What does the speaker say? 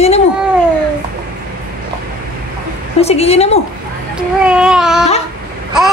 Ina mo. Sige, ina mo. Ha?